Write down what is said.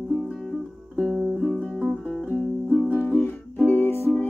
Peace.